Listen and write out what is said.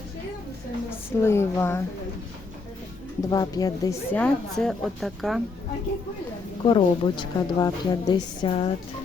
Слива 2,50, це отака коробочка 2,50.